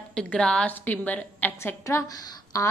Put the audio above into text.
Grass, timber etcetera.